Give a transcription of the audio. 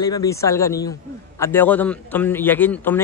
मैं 20 साल का नहीं हूँ। अब देखो तुम यकीन तुमने।